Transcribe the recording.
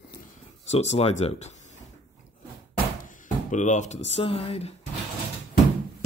So it slides out. Put it off to the side.